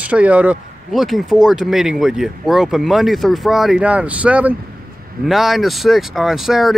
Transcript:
Toyota. Looking forward to meeting with you. We're open Monday through Friday, 9 to 7, 9 to 6 on Saturday.